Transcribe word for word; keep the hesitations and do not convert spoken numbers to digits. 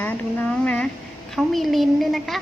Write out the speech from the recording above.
ดูน้องนะ เขามีลิ้นด้วยนะคะ